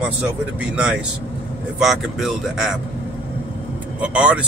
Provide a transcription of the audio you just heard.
Myself, it'd be nice if I can build an app. An artist.